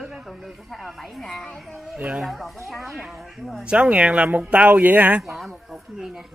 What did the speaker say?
Còn được có 7 ngàn. Dạ. Còn có 6 ngàn. 6 ngàn là một tao vậy hả? Dạ, một cục gì nè.